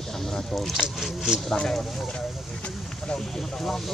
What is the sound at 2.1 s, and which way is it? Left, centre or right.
Speech, left.